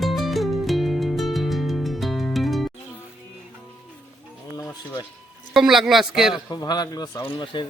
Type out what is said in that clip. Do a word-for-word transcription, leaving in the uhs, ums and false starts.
ওম নমঃ শিবায়। কম লাগলো আজকের? খুব ভালো লাগলো শ্রাবণ মাসের।